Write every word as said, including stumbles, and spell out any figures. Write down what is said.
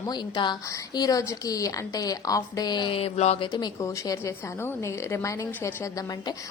ఇంకా ఈ రోజుకి అంటే half day vlog అయితే మీకు షేర్ చేశాను. రిమైనింగ్ షేర్ చేద్దామంటే.